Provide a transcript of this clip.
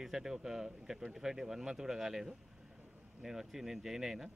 రీసెంట్గా ఒక ఇంకా 25 day 1 month కూడా కాలేదు నేను వచ్చి నేను జాయిన్ అయినా.